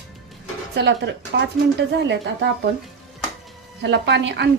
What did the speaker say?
चला तर 5 मिनटं झाल्यात. आता आपण ह्याला पाणी आणखी.